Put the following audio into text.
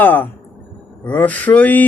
হ্রস্ব।